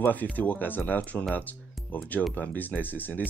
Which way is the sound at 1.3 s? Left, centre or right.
Left.